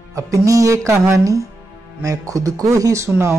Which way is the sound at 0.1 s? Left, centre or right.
Right.